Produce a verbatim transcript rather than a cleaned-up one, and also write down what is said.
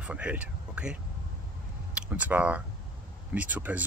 Davon hält, okay? Und zwar nicht zur Person.